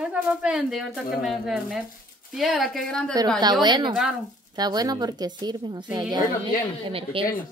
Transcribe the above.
Esa lo vendí ahorita que me enfermé. Piedra, qué grande. Pero está bueno. Llegaron. Está bueno porque sirven, o sea, ya emergencia.